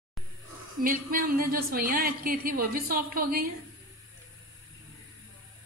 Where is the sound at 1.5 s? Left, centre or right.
Right.